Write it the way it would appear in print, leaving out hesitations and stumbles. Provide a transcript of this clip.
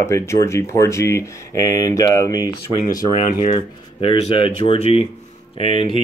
Puppet Georgie Porgie, and let me swing this around here. There's Georgie, and he